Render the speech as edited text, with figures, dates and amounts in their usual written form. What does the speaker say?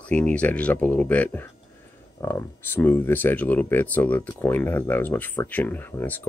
Clean these edges up a little bit. Smooth this edge a little bit so that the coin doesn't have as much friction when it's